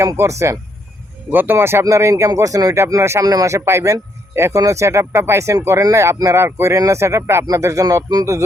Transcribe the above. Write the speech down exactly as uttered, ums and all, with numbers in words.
করছেন, গত মাসে আপনারা ইনকাম করছেন, ওইটা আপনারা সামনে মাসে পাইবেন। এখনও সেট আপটা পাইছেন, করেন নাই, আপনারা আর করেন না। সেট আপটা আপনাদের জন্য অত্যন্ত।